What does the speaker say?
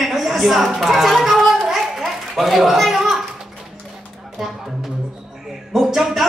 Nó giá sao? Chắc chắn là cao hơn rồi đấy. Bao nhiêu ạ? Tay đúng không ạ? Dạ. 180.